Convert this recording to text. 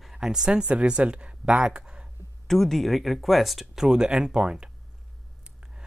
and sends the result back to the request through the endpoint.